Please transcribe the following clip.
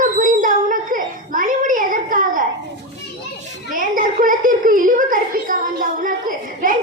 புரிந்த உனக்கு மணிமுடி எதற்காக? வேந்தர் குலத்திற்கு இழிவு கற்பிக்க வந்த உனக்கு.